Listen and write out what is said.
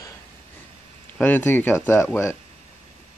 I didn't think it got that wet.